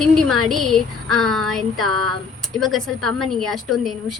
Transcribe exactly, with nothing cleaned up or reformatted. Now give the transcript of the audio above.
ತಿಂಡಿ ಮಾಡಿ. ಎಂತ, ಇವಾಗ ಸ್ವಲ್ಪ ಅಮ್ಮನಿಗೆ ಅಷ್ಟೊಂದೇನು.